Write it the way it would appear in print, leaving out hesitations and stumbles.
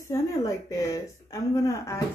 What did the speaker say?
Send it like this. I'm gonna ask.